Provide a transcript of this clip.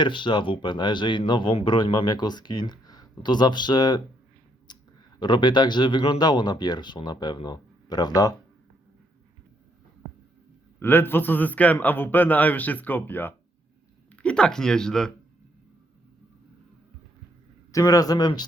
Pierwszy AWP, a jeżeli nową broń mam jako skin, no to zawsze robię tak, żeby wyglądało na pierwszą na pewno, prawda? Ledwo co zyskałem AWP, a już jest kopia. I tak nieźle. Tym razem M4.